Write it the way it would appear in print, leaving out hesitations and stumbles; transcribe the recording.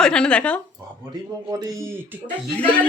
এখানে দেখাও। বাবারে বাবারে, এটা কি?